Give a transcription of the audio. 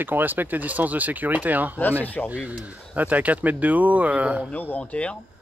C'est qu'on respecte les distances de sécurité. Hein. Là, c'est sûr, oui. Là, t'es à 4 mètres de haut. Bon, on est au grand air.